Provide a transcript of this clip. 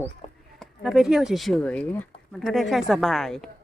เราไปเที่ยวเฉยๆมันก็ได้แค่สบาย